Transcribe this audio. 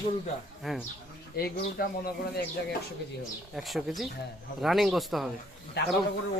গরুটা, হ্যাঁ, এই গরুটা মনে করেন এক জায়গায় 100 কেজি হবে। 100 কেজি হ্যাঁ, রানিং গোস্ত হবে। এবং গরুর।